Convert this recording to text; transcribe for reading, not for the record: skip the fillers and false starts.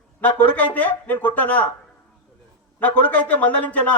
నా కొడుకైతే నేను కొట్టనా? నా కొడుకైతే మందలించనా?